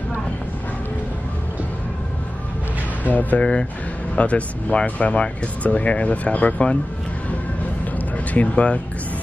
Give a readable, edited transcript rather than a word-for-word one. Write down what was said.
Leather. Oh, this Marc by Marc is still here, the fabric one. 13 bucks.